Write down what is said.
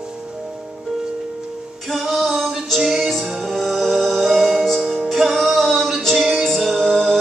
Come to Jesus, come to Jesus.